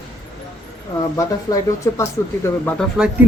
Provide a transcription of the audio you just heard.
বাটারফ্লাইটা হচ্ছে 5 রতি, তবে বাটারফ্লাই 3।